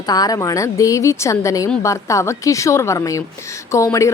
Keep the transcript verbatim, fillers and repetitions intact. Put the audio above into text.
താരമാണ് ദേവി ചന്ദനയും ഭർത്താവ് കിഷോർ വർമ്മയും. കോമഡി.